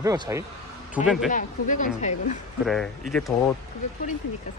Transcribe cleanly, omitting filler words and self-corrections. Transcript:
400원 차이? 두 배인데? 아니구나. 900원 차이구나. 그래, 이게 더 900포린트니까.